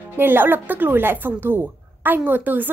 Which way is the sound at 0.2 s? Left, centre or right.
Right.